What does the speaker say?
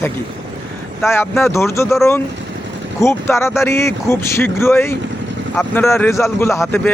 থাকি। তাই আপনারা ধৈর্য ধরুন, খুব তাড়াতাড়ি খুব শীঘ্রই আপনারা রেজাল্টগুলো হাতে পেয়ে।